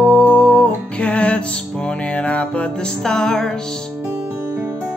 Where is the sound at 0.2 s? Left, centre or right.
Centre.